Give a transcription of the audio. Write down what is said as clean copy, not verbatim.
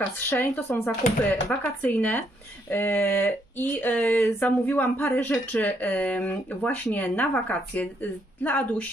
Z Shein to są zakupy wakacyjne i zamówiłam parę rzeczy właśnie na wakacje dla Adusi.